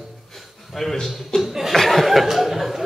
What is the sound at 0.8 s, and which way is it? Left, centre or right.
Speech, centre.